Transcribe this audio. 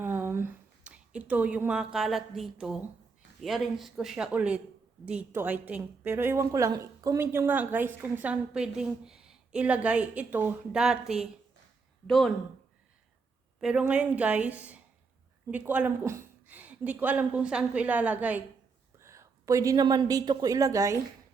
Ito, yung mga kalat dito, i-arrange ko siya ulit dito, I think. Pero ewan ko lang, comment nyo nga guys kung saan pwedeng ilagay ito dati doon. Pero ngayon guys, hindi ko alam kung saan ko ilalagay. Pwede naman dito ko ilagay.